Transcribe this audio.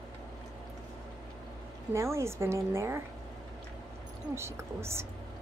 Nellie's been in there. There she goes.